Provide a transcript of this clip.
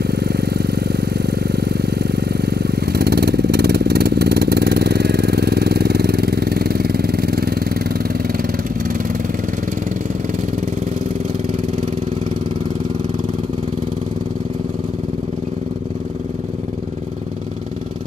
(no speech)